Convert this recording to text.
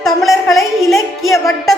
தமிழர்களை இலக்கிய வட்ட